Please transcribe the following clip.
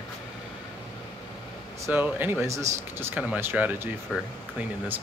So anyways, this is just kind of my strategy for cleaning this.